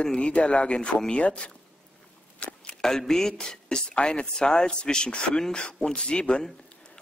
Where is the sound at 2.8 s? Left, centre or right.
Centre.